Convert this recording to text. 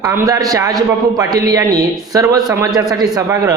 आमदार शहाजीबापू पाटील यांनी सर्व समाजासाठी सभागृह.